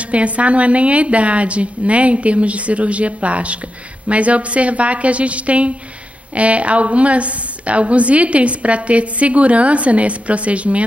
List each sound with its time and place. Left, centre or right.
0.1 s a woman's voice: right